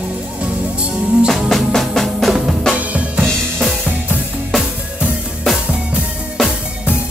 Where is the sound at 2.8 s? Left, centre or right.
Right.